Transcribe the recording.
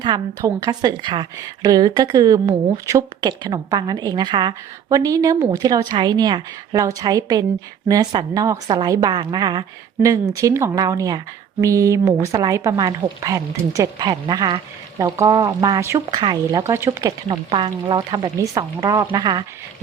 ทำทงคัตสึค่ะ หรือก็คือหมูชุบเกล็ดขนมปังนั่นเองนะคะ วันนี้เนื้อหมูที่เราใช้เนี่ยเราใช้เป็นเนื้อสันนอกสไลด์บางนะคะ 1 ชิ้นของเราเนี่ยมีหมูสไลด์ประมาณ 6 แผ่นถึง 7 แผ่นนะคะ แล้วก็มาชุบไข่แล้วก็ชุบเกล็ดขนมปัง เราทำแบบนี้ 2 รอบนะคะ